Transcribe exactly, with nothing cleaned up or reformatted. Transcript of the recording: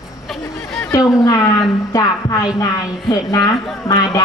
จงงามจากภายในเถิดนะมาดา